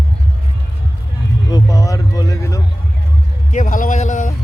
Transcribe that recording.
ও পাওয়ার বলে দিল। কে ভালো বাজালো দাদা?